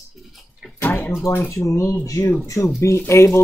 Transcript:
I am going to need you to be able